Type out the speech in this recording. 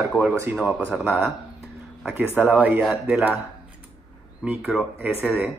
O algo así, no va a pasar nada. Aquí está la bahía de la micro SD.